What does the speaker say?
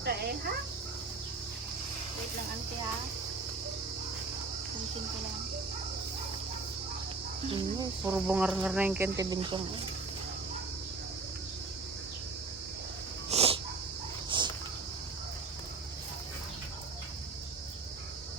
Eh, ha? Wait lang, ante, ha. Kunsin ko lang. Puro bungar-ngar na yung kente binsang.